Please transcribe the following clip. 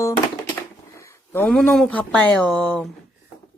너무너무 바빠요.